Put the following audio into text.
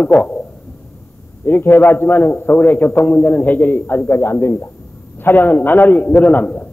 이렇게 해봤지만 서울의 교통 문제는 해결이 아직까지 안 됩니다. 차량은 나날이 늘어납니다.